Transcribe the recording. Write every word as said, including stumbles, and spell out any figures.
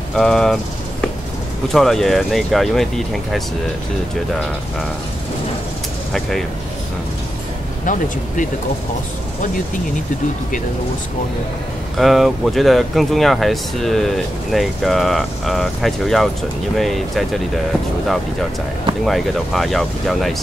呃，不错了，也那个，因为第一天开始是觉得呃还可以了，嗯。 Now that you played the golf course, what do you think you need to do to get a lower score here? 呃，我觉得更重要还是那个呃开球要准，因为在这里的球道比较窄。另外一个的话要比较耐心。